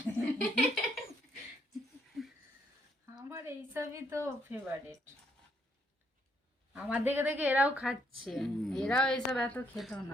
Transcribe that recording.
আমার এইসবই তো ফেভারিট। আমার দেখে দেখে এরাও খাচ্ছে, এরাও এইসব এত খেত না।